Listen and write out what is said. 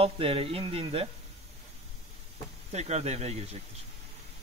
Alt değere indiğinde tekrar devreye girecektir.